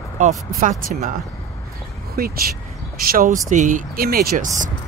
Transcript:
of Fatima, which shows the images.